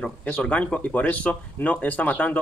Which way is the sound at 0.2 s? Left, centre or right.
Centre.